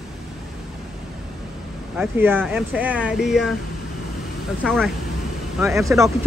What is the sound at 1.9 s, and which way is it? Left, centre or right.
Speech, centre.